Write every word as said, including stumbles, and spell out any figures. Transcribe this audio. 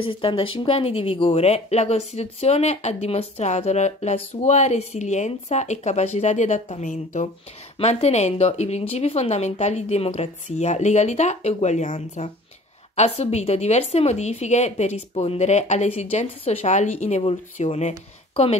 Settantacinque anni di vigore, la Costituzione ha dimostrato la, la sua resilienza e capacità di adattamento, mantenendo i principi fondamentali di democrazia, legalità e uguaglianza. Ha subito diverse modifiche per rispondere alle esigenze sociali in evoluzione, come